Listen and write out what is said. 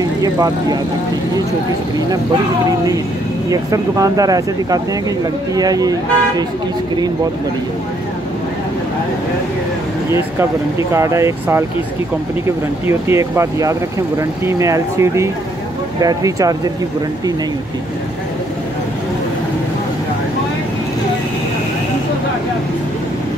ये बात याद रखें, ये छोटी स्क्रीन है, बड़ी स्क्रीन नहीं है। ये अक्सर दुकानदार ऐसे दिखाते हैं कि लगती है ये कि इसकी स्क्रीन बहुत बड़ी है। ये इसका वारंटी कार्ड है, 1 साल की इसकी कंपनी की वारंटी होती है। एक बात याद रखें, वारंटी में LCD battery charger की वारंटी नहीं होती।